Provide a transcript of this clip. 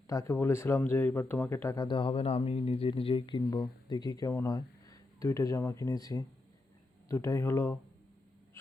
তাকে বলেছিলাম যে এবার তোমাকে টাকা দেওয়া হবে না, আমি নিজে নিজেই কিনবো, দেখি কেমন হয়। দুইটা জামা কিনেছি, দুটাই হলো।